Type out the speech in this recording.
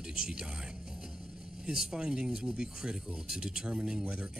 Did she die? His findings will be critical to determining whether